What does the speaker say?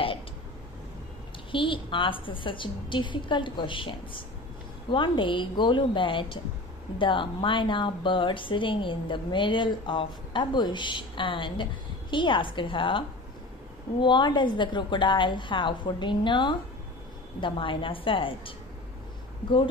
He asks such difficult questions. One day, Golu met the myna bird sitting in the middle of a bush and he asked her, "What does the crocodile have for dinner?" The myna said, "Go